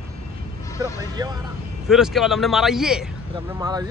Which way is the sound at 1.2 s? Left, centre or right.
Centre.